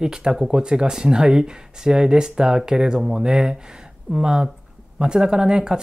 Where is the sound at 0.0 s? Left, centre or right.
Centre.